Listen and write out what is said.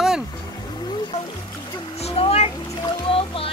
Shark.